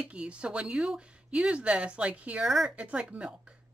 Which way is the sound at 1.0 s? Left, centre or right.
Right.